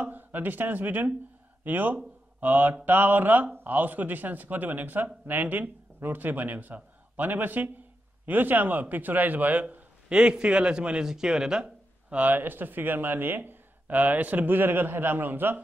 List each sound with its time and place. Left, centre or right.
0.0 s a man's voice: right
10.0 s a man's voice: right
11.6 s speech: right